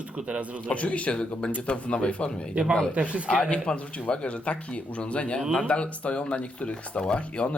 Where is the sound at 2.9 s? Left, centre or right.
Right.